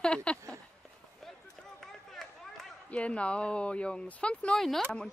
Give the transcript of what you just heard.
Genau, Jungs. 5-0, ne? Und